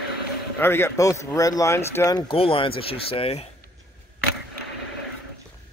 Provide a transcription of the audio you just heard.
All right, we got both red lines done, gold lines, I should say.